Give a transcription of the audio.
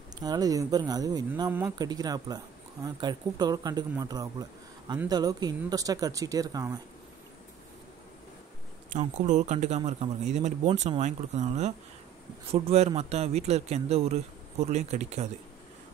அதனால் இது பாருங்கள், அதுவும் என்னம்மா கடிக்கிறாப்புல, கூப்பிட்டா கூட கண்டுக்க மாட்டுறாப்புல. அந்த அளவுக்கு இன்ட்ரெஸ்ட்டாக கடிச்சிக்கிட்டே இருக்கான் அவன். அவன் கூப்பிட கூட கண்டுக்காமல் இருக்கான் பாருங்க. இதே மாதிரி போன்ஸ் நம்ம வாங்கி கொடுக்கறதுனால ஃபுட்வேர் மற்ற வீட்டில் இருக்க எந்த ஒரு பொருளையும் கடிக்காது.